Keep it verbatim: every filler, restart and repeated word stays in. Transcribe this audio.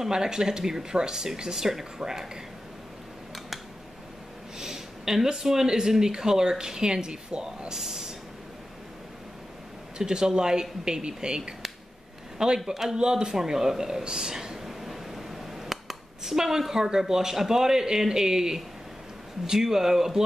One might actually have to be repressed soon because it's starting to crack. And this one is in the color Candyfloss. So just a light baby pink. I like, I love the formula of those. This is my one Cargo blush. I bought it in a duo, a blush.